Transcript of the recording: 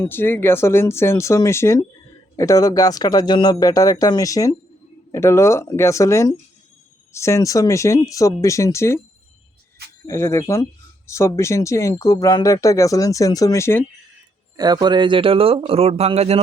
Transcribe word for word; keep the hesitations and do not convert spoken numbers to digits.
ইঞ্চি gasoline সেন্সো machine. এটা হলো গাছ কাটার জন্য বেটার একটা মেশিন। এটা হলো গ্যাসোলিন সেন্সো মেশিন, চব্বিশ ইঞ্চি। এই যে দেখুন, চব্বিশ ইঞ্চি ইনকু ব্র্যান্ডের একটা গ্যাসোলিন সেন্সো মেশিন। এরপরে এই যেটা হলো রোড ভাঙার জন্য।